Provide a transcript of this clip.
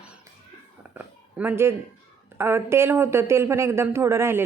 म्हणजे तेल होतं, तेल पण एकदम थोडं राहिलेलं.